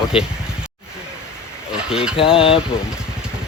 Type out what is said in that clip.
โอเค โอเคครับผม